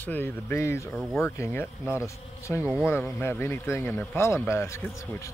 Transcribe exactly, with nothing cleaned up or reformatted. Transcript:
See, the bees are working it. Not a single one of them have anything in their pollen baskets, which